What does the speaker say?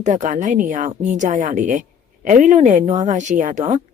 တက်ကလိုက်နေအောင်မြင်ကြရလေတယ်။အဲဒီလိုနဲ့နွားကရှိရသွား။